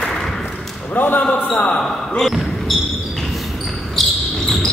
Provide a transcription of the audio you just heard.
Obrona mocna!